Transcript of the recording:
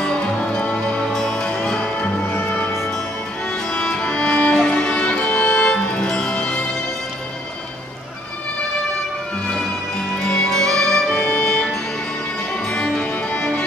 (no speech)